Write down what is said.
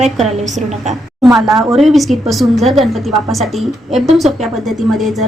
करायला विसरू नका. तुम्हाला ओरिओ बिस्किटपासून जर गणपती बाप्पासाठी एकदम सोप्या पद्धतीमध्ये जर